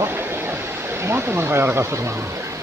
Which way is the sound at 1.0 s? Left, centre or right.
Right.